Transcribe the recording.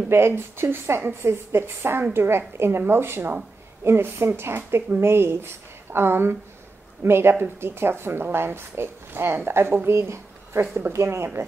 Embeds two sentences that sound direct and emotional in a syntactic maze made up of details from the landscape. And I will read first the beginning of this.